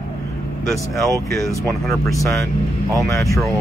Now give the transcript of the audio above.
This elk is 100% all natural.